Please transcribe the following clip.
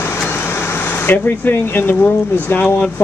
Everything in the room is now on fire.